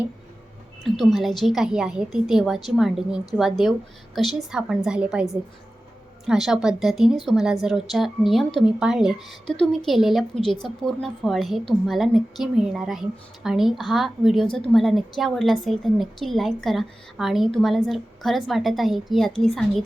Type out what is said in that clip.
तुम्हाला जे काही आहे ती देवाची मांडणी किंवा देव कसे स्थापन झाले पाहिजे अशा पद्धतीने तुम्हाला जर रोजच्या नियम तुम्ही पाळले तर तुम्ही केलेल्या पूजेचं पूर्ण फळ हे तुम्हाला नक्की मिळणार आहे. आणि हा व्हिडिओ जर तुम्हाला नक्की आवडला असेल तर नक्की लाईक करा आणि तुम्हाला जर खरंच वाटत आहे की यातली सांगितलेली.